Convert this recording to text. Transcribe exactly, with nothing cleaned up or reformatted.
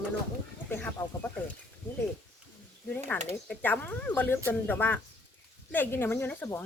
แม่เนาะโอ้ไปหับเอากับบ่แตกนี่เลข อยู่ในนั้นเลยก็จำบ่ลืมจนแบบว่า เลขอยู่เนี่ยมันอยู่ในสมอง